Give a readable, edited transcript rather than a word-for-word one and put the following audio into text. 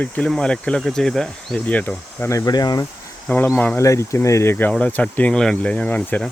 ഒരിക്കലും അലക്കലൊക്കെ ചെയ്ത ഏരിയ കേട്ടോ. കാരണം ഇവിടെയാണ് നമ്മളെ മണലരിക്കുന്ന ഏരിയയൊക്കെ. അവിടെ ചട്ടി നിങ്ങൾ കണ്ടില്ലേ, ഞാൻ കാണിച്ചു തരാം.